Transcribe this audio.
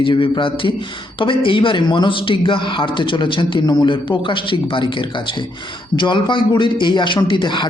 BJP প্রার্থী। তবে এইবারে মনোজ টিগ্গা হারতে চলেছেন তৃণমূলের প্রকাশ চিক বারিকের কাছে। জলপাইগুড়ির এই আসনটিতে।